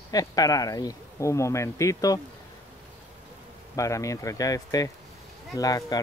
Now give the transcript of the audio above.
Esperar ahí un momentito para mientras ya esté la